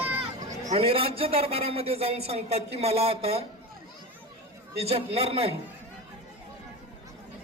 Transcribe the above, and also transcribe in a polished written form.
आणि राज्य दरबारामध्ये जाऊन सांगतात की मला आता ही झेपणार नाही.